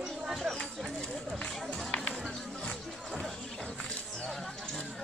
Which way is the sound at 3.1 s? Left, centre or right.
Centre.